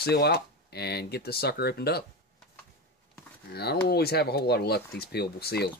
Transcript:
Seal out and get this sucker opened up. And I don't always have a whole lot of luck with these peelable seals,